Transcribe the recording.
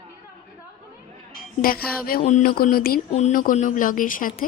দেখা হবে অন্য কোনো দিন অন্য কোনো ব্লগের সাথে।